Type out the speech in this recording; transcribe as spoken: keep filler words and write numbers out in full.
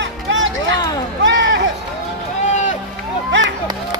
Dua, tiga.